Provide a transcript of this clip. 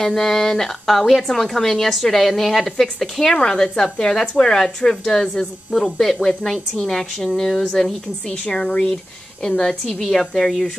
And then we had someone come in yesterday and they had to fix the camera that's up there. That's where Triv does his little bit with 19 Action News, and he can see Sharon Reed in the TV up there usually.